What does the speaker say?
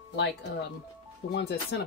Like the ones at Cinnabon.